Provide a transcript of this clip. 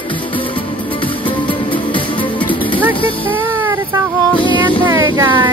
Look at that. It's a whole handbag, guys.